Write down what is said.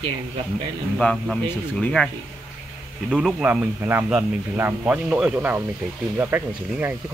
Vâng, là mình xử lý ngay. Thì đôi lúc là mình phải làm dần, mình phải làm có những lỗi ở chỗ nào mình phải tìm ra cách mình xử lý ngay chứ.